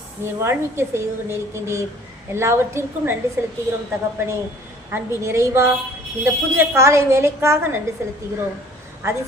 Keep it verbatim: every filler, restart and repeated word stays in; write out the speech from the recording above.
நீர் வாழ்விக்க செய்து கொண்டிருக்கின்றீர். எல்லாவற்றிற்கும் நன்றி செலுத்துகிறோம் தகப்பனே. அன்பின் இறைவா, இந்த புதிய காலை வேளைக்காக நன்றி செலுத்துகிறோம். அதி.